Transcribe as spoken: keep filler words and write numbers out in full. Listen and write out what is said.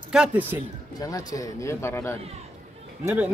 K'a tɛ seli. Cɛ, n ka cɛ, nin ye baarada de ye. Ne bɛ.